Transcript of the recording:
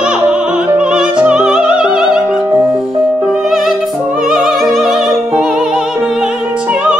On my charm, and for a moment.